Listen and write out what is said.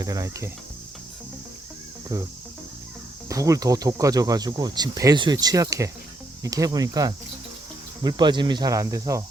되나, 이렇게 그 북을 더 돋궈줘 가지고 지금 배수에 취약해. 이렇게 해보니까 물 빠짐이 잘 안 돼서.